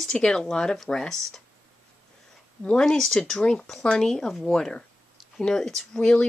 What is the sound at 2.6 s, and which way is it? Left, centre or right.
Speech, centre.